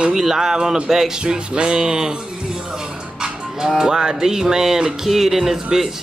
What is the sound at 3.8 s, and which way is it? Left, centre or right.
Speech, centre.